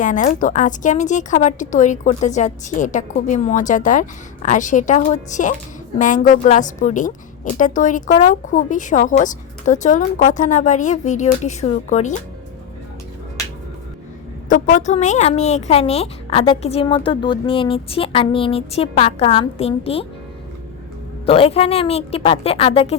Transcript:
Channel. তো আজকে আমি যে খাবারটি তৈরি করতে যাচ্ছি এটা খুবই মজাদার, আর সেটা হচ্ছে mango glass pudding. এটা তৈরি করাও খুবই সহজ। তো চলুন কথা না বাড়িয়ে ভিডিওটি শুরু করি। তো প্রথমেই আমি এখানে আধা কেজির মতো দুধ নিয়ে নিচ্ছি, আর নিয়ে নিচ্ছি পাকা আম 3টি। তো এখানে আমি একটি পাত্রে আধা কেজি